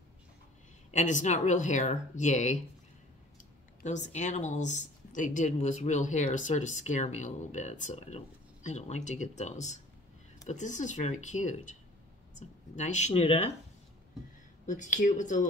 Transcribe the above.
And it's not real hair, yay. Those animals they did with real hair sort of scare me a little bit, so I don't like to get those. But this is very cute. It's a nice schnuda. Looks cute with the little